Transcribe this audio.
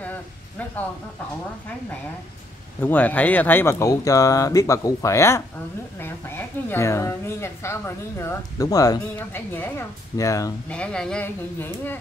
Mấy con có cậu á, thấy mẹ. Đúng rồi, thấy bà cụ cho biết bà cụ khỏe. Ừ, biết mẹ khỏe chứ giờ đi làm sao mà đi được. Đúng rồi. Đi đâu phải dễ đâu. Dạ. Mẹ là Lê Thị Dĩ á.